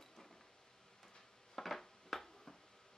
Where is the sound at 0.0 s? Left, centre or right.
Centre.